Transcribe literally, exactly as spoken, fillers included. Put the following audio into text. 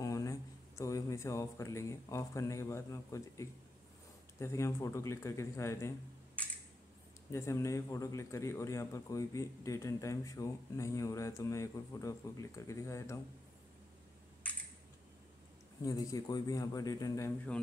On है, तो हम इसे ऑफ़ कर लेंगे। ऑफ़ करने के बाद में आपको एक, जैसे कि हम फ़ोटो क्लिक करके दिखा देते हैं। जैसे हमने ये फ़ोटो क्लिक करी और यहाँ पर कोई भी date and time show नहीं हो रहा है, तो मैं एक और फ़ोटो आपको क्लिक करके दिखा देता हूँ। ये देखिए, कोई भी यहाँ पर date and time show.